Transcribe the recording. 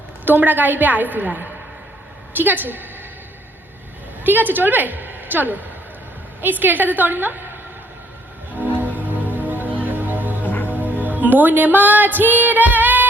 তোমরা গাইবে আয় ফিরায়, ঠিক আছে? ঠিক আছে, চলবে? চলো এই স্কেলটা দিতে অরিন্দম। মন মাঝি রে।